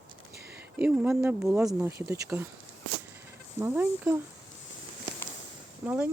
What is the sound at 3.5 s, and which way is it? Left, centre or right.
Speech, centre.